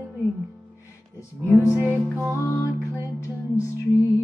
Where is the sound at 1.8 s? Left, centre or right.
Right.